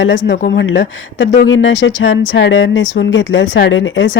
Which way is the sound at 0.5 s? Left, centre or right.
Left.